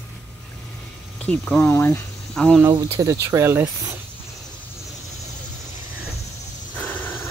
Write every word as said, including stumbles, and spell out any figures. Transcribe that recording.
Keep growing on over to the trellis.